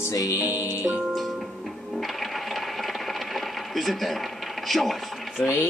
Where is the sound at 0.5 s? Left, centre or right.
Left.